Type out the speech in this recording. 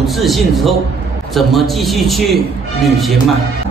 自信之后，怎么继续去旅行嘛？